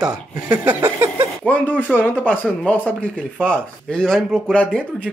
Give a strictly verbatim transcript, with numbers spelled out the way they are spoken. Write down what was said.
Tá. Quando o Chorão tá passando mal, sabe o que que ele faz? Ele vai me procurar dentro de